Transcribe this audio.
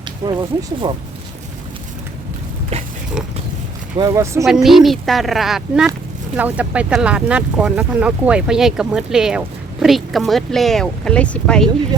Vorher war es nicht so warm. Vorher war es so วันนี้มีตลาดนัด เราจะไปตลาดนัดก่อนนะคะเนาะกล้วยพ่อใหญ่กระเมิดแล้วพริกกระเมิดแล้วก็เลยสิไป